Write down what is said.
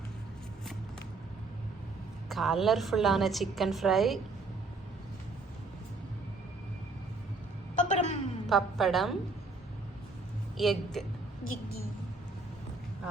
கலர்ஃபுல்லான chicken fry, pappadam, pappadam, egg. Eggy.